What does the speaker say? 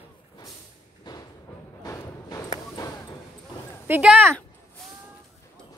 Tiga.